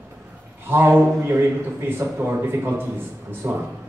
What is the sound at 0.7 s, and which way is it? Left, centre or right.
A man's voice, right.